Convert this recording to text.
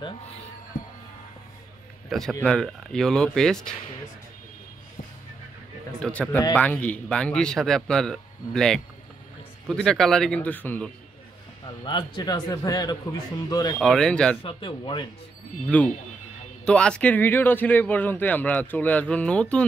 এটা হচ্ছে আপনার ইয়েলো পেস্ট, এটা হচ্ছে আপনার বাঙ্গি, বাঙ্গির সাথে আপনার ব্ল্যাক। প্রতিটা কালারই কিন্তু সুন্দর। আর লাস্ট যেটা আছে ভাইয়া, এটা খুবই সুন্দর একটা অরেঞ্জ আর সাথে অরেঞ্জ ব্লু। তো আজকের ভিডিওটা ছিল এই পর্যন্তই, আমরা চলে আসবো নতুন।